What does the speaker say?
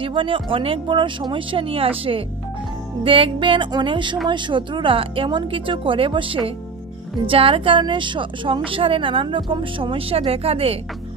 জীবনে অনেক বড় সমস্যা নিয়ে আসে। দেখবেন অনেক সময় শত্রুরা এমন কিছু করে বসে যার কারণে সংসারে নানান রকম সমস্যা দেখা দেয়।